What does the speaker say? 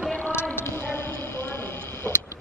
Get on and do everything for me.